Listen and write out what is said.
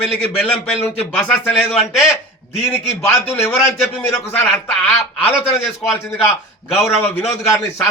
బెల్లంపల్లి నుంచి బస్ వస్తలేదు అంటే దీనికి బాధ్యులు ఎవరని చెప్పి మీరు ఒకసారి ఆలోచన చేసుకోవాల్సిందిగా గౌరవ వినోద్ గారిని.